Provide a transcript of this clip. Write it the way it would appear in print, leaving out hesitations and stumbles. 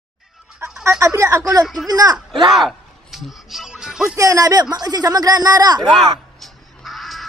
Abida akolo kifina. Ra. Use na be ma se sama nara. Ra.